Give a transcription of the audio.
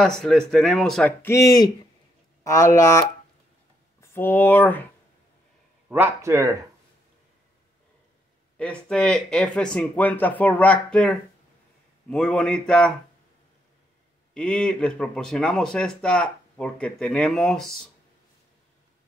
Les tenemos aquí a la Ford Raptor. Este F50 Ford Raptor, muy bonita. Y les proporcionamos esta porque tenemos